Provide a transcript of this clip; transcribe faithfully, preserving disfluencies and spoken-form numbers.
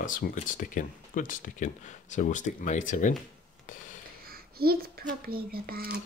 That's some good sticking, good sticking. So we'll stick Mater in. He's probably the bad.